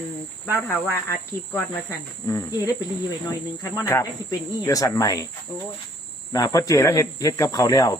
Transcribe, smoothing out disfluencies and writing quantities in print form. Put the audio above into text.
บ่าวถาว่าอัดคลิปก่อนว่าสั่น เจได้ไปรีไว้หน่อยหนึงคันว่านั้นจักสิเป็นอีหยัง เดี๋ยวสั่นใหม่ โอ้ย นะเพราะเจแล้วเฮ็ดกับเขาวแล้ว